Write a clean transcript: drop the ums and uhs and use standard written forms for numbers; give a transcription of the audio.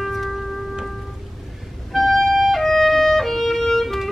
(no speech)